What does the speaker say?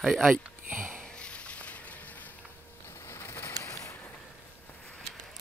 はいはい。